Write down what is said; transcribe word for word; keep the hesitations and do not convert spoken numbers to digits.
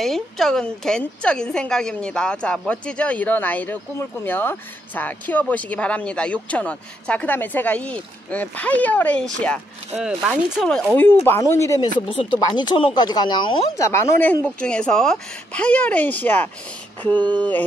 개인적인, 개인적인 생각입니다. 자, 멋지죠? 이런 아이를 꿈을 꾸며 자, 키워보시기 바랍니다. 육천 원. 자, 그 다음에 제가 이 파이어렌시아 만 이천 원. 어휴, 만 원이라면서 무슨 또 만 이천 원까지 가냐? 어? 자, 만 원의 행복 중에서 파이어렌시아 그